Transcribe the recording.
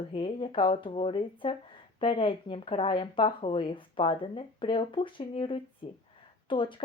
Дуги, яка утворюється переднім краєм пахової впадини при опущеній руці. Точка.